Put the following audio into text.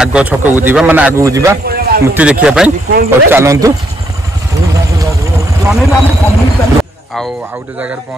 ଆଗ ଛକକୁ ଯିବା, ମାନେ ଆଗକୁ ଯିବା ମୂର୍ତ୍ତି ଦେଖିବା ପାଇଁ। ଆଉ ଚାଲନ୍ତୁ। ଆଉ ଗୋଟେ ଜାଗାରେ।